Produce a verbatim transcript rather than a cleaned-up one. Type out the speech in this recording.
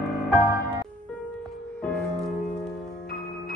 (no speech)